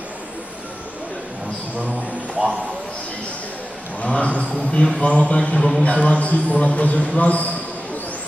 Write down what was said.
Merci Valentin. 3, 6. Voilà, ça se confirme. Valentin qui remonte sur Axi pour la troisième place.